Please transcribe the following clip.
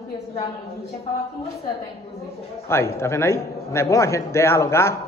Conheço já muito, a gente ia falar com você até, inclusive. Aí, tá vendo aí? Não é bom a gente dialogar?